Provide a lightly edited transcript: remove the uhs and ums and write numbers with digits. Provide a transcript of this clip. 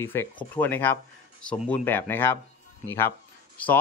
Reflect ครบถ้วนนะครับ สมบูรณ์แบบนะครับนี่ครับ